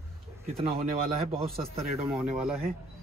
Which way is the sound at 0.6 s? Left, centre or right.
Centre.